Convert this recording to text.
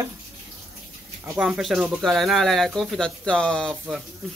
I go and pressure now because I know like comfort tough.